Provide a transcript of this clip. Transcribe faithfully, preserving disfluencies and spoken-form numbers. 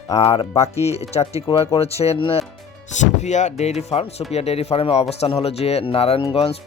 আর বাকি চারটি ক্রয় করেছেন Sufia dairy farm. Sufia dairy ফার্মের অবস্থান হলো যে নারায়ণগঞ্জ।